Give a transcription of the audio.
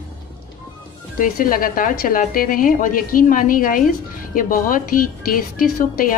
तो इसे लगातार चलाते रहें और यकीन मानिए गाइस, ये बहुत ही टेस्टी सूप तैयार।